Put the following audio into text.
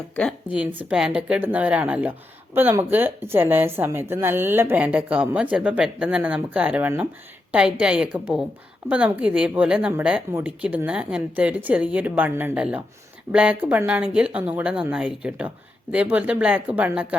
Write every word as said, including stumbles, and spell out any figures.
ഒക്കെ ജീൻസ് പാൻറ്റൊക്കെ ഇടുന്നവരാണല്ലോ. അപ്പോൾ നമുക്ക് ചില സമയത്ത് നല്ല പാൻറ്റൊക്കെ ആകുമ്പോൾ ചിലപ്പോൾ പെട്ടെന്ന് തന്നെ നമുക്ക് അരവണ്ണം ടൈറ്റായിയൊക്കെ പോകും. അപ്പോൾ നമുക്ക് ഇതേപോലെ നമ്മുടെ മുടിക്കിടുന്ന ഇങ്ങനത്തെ ഒരു ചെറിയൊരു ബണ്ണുണ്ടല്ലോ, ബ്ലാക്ക് ബണ്ണാണെങ്കിൽ ഒന്നും കൂടെ നന്നായിരിക്കും കേട്ടോ. ഇതേപോലത്തെ ബ്ലാക്ക് ബണ്ണൊക്കെ.